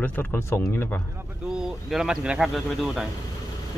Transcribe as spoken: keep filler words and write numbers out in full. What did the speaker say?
รถขนส่งนี่หรือเปล่า เดี๋ยวเราไปดูเดี๋ยวเรามาถึงแล้วครับเราจะไปดูหน่อย